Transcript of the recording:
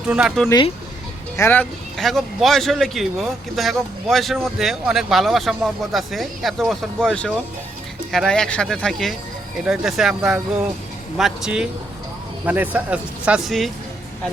টুনাটুনি হেরা হ্যাগো বয়স হলে কি হইব, কিন্তু হ্যাগো বয়সের মধ্যে অনেক ভালোবাসা মহব্বত আছে। এত বছর বয়সেও হেরা একসাথে থাকে। এটা হইতেছে আমরা গো মাচ্ছি মানে চাচি। আর।